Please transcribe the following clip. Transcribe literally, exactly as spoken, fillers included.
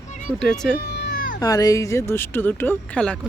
ফুটেছে। আর এই যে দুষ্টু দুটো খেলা করছে।